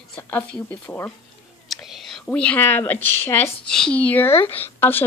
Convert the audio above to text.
a few before. We have a chest here. I'll show